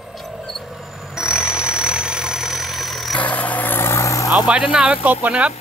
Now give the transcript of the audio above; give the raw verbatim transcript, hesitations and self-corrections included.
เอาใบด้านหน้าไปกบก่อนนะครับ